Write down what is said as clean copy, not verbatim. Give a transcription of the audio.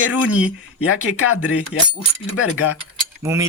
Runi, jakie kadry, jak u Spielberga. Mumi.